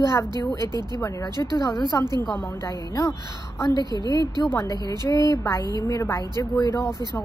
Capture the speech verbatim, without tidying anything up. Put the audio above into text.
You have due यति यति भनेर चाहिँ two thousand समथिङको amount आयो होइन। अन्तखेरि त्यो भन्दाखेरि चाहिँ भाइ, मेरो भाइ चाहिँ गएर अफिसमा।